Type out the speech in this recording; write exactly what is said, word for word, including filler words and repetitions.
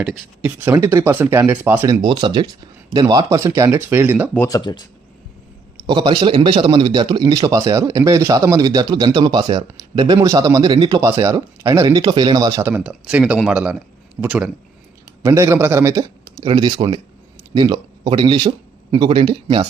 If seventy three percent candidates passed in both subjects, then what percent candidates failed in the both subjects? ఒక పరీక్షలో ఎనభై శాతం మంది విద్యార్థులు ఇంగ్లీష్లో పాస్ అయ్యారు, ఎనభై ఐదు శాతం మంది విద్యార్థులు గణితంలో పాస్ అయ్యారు, డెబ్బై మూడు శాతం మంది రెండిట్లో పాస్ అయ్యారు. అయినా రెండిట్లో ఫెయిల్ అయిన వారి శాతం ఎంత? సేమ్ ఇంతకుముందు మోడల్లానే. ఇప్పుడు చూడండి, వెన్ డయాగ్రామ్ ప్రకారం అయితే రెండు తీసుకోండి. దీంట్లో ఒకటి ఇంగ్లీషు, ఇంకొకటి ఏంటి? మ్యాథ్స్.